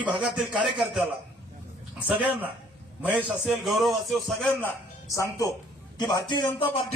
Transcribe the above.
भागातील कार्यकर्त्याला सगळ्यांना, महेश असेल, गौरव असेल, सगळ्यांना सांगतो की भारतीय जनता पार्टी.